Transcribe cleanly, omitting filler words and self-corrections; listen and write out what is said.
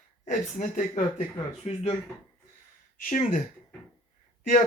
Hepsini tekrar tekrar süzdüm. Şimdi diğer